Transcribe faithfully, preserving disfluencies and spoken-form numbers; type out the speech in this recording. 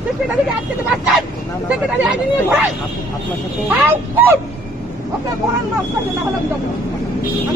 সেক্রেটারিকে আটকাতে পারছেন? Secretary ID নিয়ে ঘোরায়। How could? ওকে কোরআন মাফ করছে, না হলে আমি যাবো না।